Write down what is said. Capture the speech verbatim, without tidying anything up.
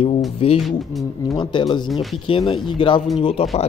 Eu vejo em uma telazinha pequena e gravo em outro aparelho.